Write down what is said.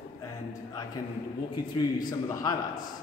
And I can walk you through some of the highlights.